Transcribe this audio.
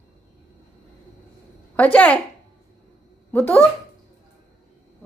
হয়েছে বুতু?